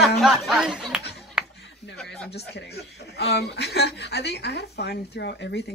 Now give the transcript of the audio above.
No, guys, I'm just kidding. I think I had fun throughout everything.